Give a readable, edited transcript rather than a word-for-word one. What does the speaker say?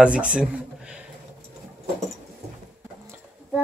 Naziksin.